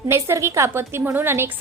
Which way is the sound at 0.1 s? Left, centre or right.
Right.